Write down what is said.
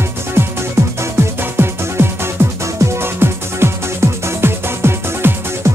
(no speech)